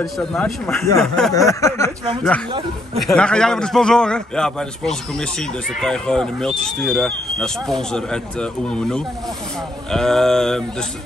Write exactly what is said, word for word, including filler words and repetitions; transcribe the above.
Die staat naast je, maar... Ja. Weet je, waar moet ja. Daar ga jij voor de sponsoren? Ja, bij de sponsorcommissie. Dus dan kan je gewoon een mailtje sturen naar sponsor punt oemomenoe. Uh, dus.